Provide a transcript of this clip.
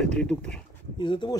Редуктор. Из-за того,